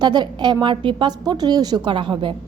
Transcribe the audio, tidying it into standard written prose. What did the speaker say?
তাদের MRP passport reissue করা হবে।